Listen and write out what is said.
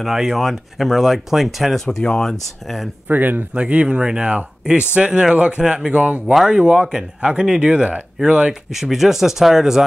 And I yawned, and we're like playing tennis with yawns, and friggin' like even right now, he's sitting there looking at me going, why are you walking? How can you do that? You're like, you should be just as tired as I